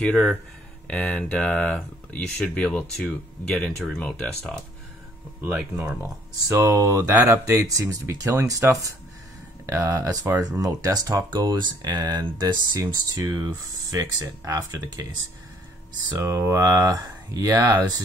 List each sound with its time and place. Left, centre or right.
0.0 s speech: centre
5.4 s speech: right
6.5 s speech: right
12.8 s speech: right
14.9 s speech: right
16.2 s speech: right